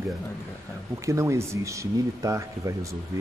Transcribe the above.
Porque não existe militar que vai resolver.